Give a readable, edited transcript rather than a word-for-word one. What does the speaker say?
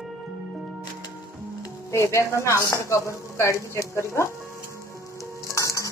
ତ ଏବେ ଆମେ ଆଉ ଥରେ କଭରକୁ କାଢ଼ିକି ଚେକ୍ କରିବା।